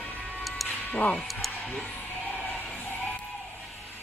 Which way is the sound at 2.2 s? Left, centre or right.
Left.